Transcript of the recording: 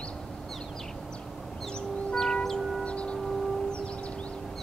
(no speech)